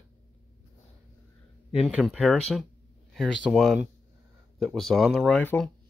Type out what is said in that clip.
In comparison, here's the one that was on the rifle.